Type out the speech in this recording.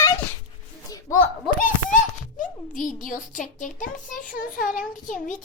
Bugün size bir videosu çekecektim. Size şunu söylemek için.